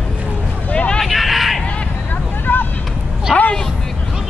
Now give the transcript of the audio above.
Out!